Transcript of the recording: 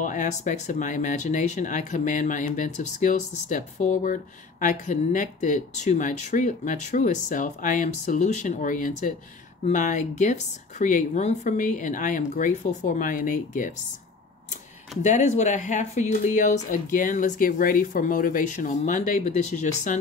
Aspects of my imagination. I command my inventive skills to step forward. I connected to my truest self. I am solution oriented. My gifts create room for me, and I am grateful for my innate gifts. That is what I have for you, Leos. Again, let's get ready for Motivational Monday, but this is your Sunday.